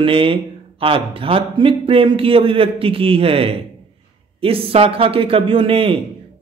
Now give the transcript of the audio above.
ने आध्यात्मिक प्रेम की अभिव्यक्ति की है। इस शाखा के कवियों ने।